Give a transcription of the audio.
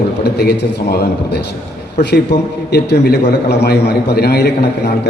ഉൾപ്പെടെ തികച്ചും സമാധാന പ്രദേശം. പക്ഷേ ഇപ്പം ഏറ്റവും വലിയ കൊലക്കളമായി മാറി പതിനായിരക്കണക്കിന് ആൾക്കാർ.